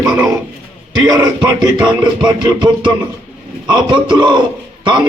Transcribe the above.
మనం TRS party Congress party పొత్తున్నారు. ఆ పొత్తులో కాంగ్రెస్.